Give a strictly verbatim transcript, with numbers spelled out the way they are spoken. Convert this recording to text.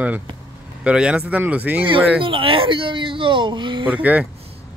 Pero ya no está tan alucín, güey. La verga, viejo. ¿Por qué?